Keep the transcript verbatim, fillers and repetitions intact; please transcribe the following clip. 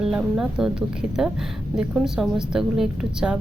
পারলাম না, তো দুঃখিত। দেখুন, সমস্তগুলো একটু চাপ।